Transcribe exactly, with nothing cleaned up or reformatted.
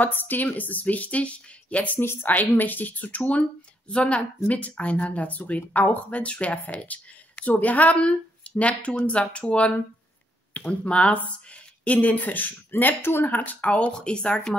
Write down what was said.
Trotzdem ist es wichtig, jetzt nichts eigenmächtig zu tun, sondern miteinander zu reden, auch wenn es schwerfällt. So, wir haben Neptun, Saturn und Mars in den Fischen. Neptun hat auch, ich sag mal,